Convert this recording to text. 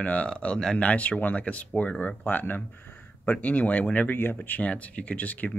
A nicer one like a Sport or a Platinum. But anyway, whenever you have a chance, if you could just give